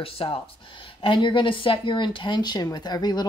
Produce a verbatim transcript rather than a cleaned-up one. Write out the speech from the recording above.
Yourselves. And you're gonna set your intention with every little